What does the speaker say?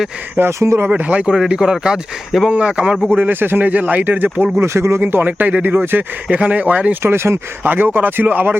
সুন্দরভাবে ঢালাই করে রেডি করার কাজ। এবং কামারপুকুর রেল স্টেশনে যে লাইটের যে পোলগুলো সেগুলো কিন্তু অনেকটাই রেডি রয়েছে। এখানে ওয়্যার ইনস্টলেশন আগেও করা ছিল, আবার।